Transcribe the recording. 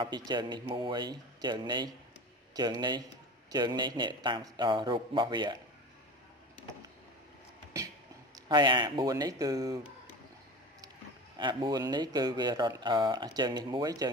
ពីជើងនេះមួយជើងនេះជើងនេះជើងនេះនេះតាមរូបរបស់វាហើយអា4នេះគឺអា4នេះគឺវារត់ជើងនេះមួយជើង។